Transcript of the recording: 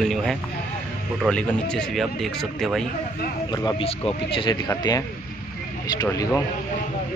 New है। वो trolley को नीचे से भी आप देख सकते हो भाई। और अब इसको पीछे से दिखाते हैं इस ट्रॉली को।